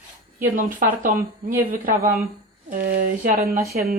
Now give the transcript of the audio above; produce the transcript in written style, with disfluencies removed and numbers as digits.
1/4 nie wykrawam ziaren nasiennych.